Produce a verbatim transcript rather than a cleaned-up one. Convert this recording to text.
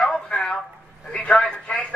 Holmes now as he tries to chase.